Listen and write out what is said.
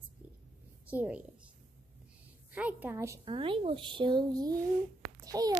Here he is. Hi guys, I will show you Tails.